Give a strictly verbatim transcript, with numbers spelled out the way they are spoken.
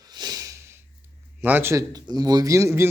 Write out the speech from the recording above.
Значить, він, він.